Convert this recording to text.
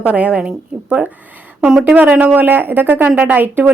പറയാൻ വേണമെങ്കിൽ. ഇപ്പോൾ മമ്മൂട്ടി പറയണ പോലെ ഇതൊക്കെ കണ്ട ഡയറ്റ്.